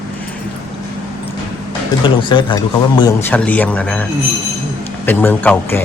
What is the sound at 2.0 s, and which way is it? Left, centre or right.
A man's voice, centre.